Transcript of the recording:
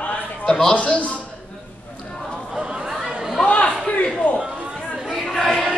The Mosses? Moss people!